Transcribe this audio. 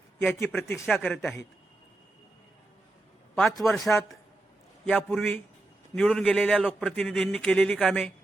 याची प्रतीक्षा करत आहेत. 5 वर्षात यापूर्वी निवडून गेलेल्या लोकप्रतिनिधींनी केलेली कामे.